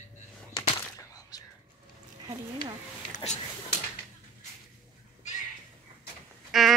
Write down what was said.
How do you know?